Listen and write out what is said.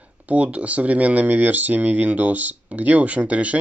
под современными версиями Windows, где, в общем-то, решение.